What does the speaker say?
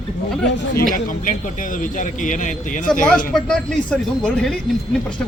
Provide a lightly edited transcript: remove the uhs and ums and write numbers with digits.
ಈಗ ಕಂಪ್ಲೇಂಟ್ ಕೊಟ್ಟಿರೋ ವಿಚಾರಕ್ಕೆ ಏನಾಯ್ತು? Sir, last but not least sir, ಇದೊಂದು ವರ್ಡ್ ಹೇಳಿ ನಿಮ್ಮ ಪ್ರಶ್ನೆ.